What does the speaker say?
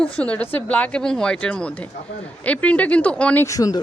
খুব সুন্দর, এটা হচ্ছে ব্ল্যাক এবং হোয়াইটের মধ্যে। এই প্রিন্টটা কিন্তু অনেক সুন্দর।